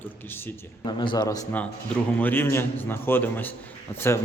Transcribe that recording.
Turkish City. Ми зараз на другому рівні знаходимось. Оце.